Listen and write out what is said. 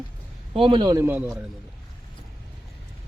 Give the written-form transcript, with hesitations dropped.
ഓമലോണിമ എന്ന് പറയുന്നത്.